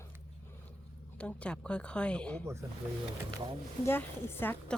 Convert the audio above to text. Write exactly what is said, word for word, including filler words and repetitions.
ต้องจับค่อย Oben sind wir auf dem Baum. ๆ Ja, ich sag doch.